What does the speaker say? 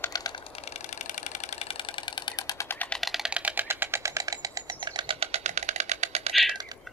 (no speech)